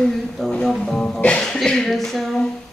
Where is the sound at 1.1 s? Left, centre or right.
Left.